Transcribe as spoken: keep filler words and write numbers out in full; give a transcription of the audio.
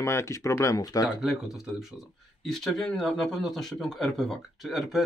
Ma jakichś problemów, tak? Tak, lekko to wtedy przychodzą. I szczepienie na, na pewno tą szczepionkę R P V A C, czy R P.